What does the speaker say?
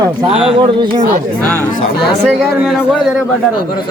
Sir కూడా చూసిండు, SI గారి మీద కూడా తిరగబడ్డారు.